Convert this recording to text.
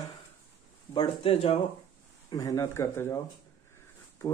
बढ़ते जाओ, मेहनत करते जाओ।